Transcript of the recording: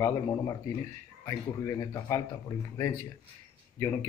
El Mono Martínez ha incurrido en esta falta por imprudencia. Yo no